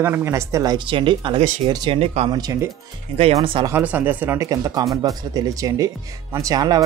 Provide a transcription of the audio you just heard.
కనుక మీకు నచ్చితే లైక్ చేయండి, అలాగే షేర్ చేయండి, కామెంట్ చేయండి. ఇంకా ఏమైనా సలహాలు సందేశాలు ఉంటే కింద కామెంట్ బాక్స్లో తెలియచేయండి. మన ఛానల్.